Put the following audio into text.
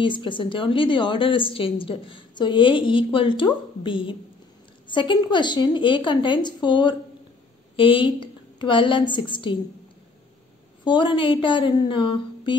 Is present. Only the order is changed. So A equal to B. Second question, A contains 4, 8, 12 and 16. 4 and 8 are in B.